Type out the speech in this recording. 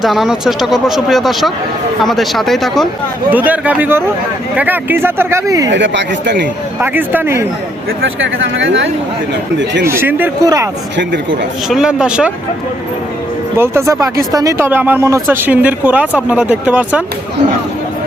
জানানোর চেষ্টা করব। সুপ্রিয় দর্শক, আমাদের সাথেই থাকুন। দুধের গাভী গরু। কাকা, কি জাতের গাভী? এটা পাকিস্তানি। পাকিস্তানি। সিন্ধির কুরাস। সিন্ধির কোরাস। শুনলেন দর্শক, বলতেছে পাকিস্তানি, তবে আমার মনে হচ্ছে সিন্ধির কুরাস। আপনারা দেখতে পাচ্ছেন।